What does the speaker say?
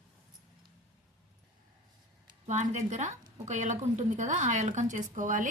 స్వామి దగ్గర ఒక ఎలక ఉంటుంది కదా, ఆ ఎలకను చేసుకోవాలి.